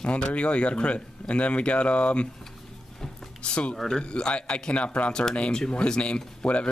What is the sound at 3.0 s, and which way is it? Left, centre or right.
Music, left.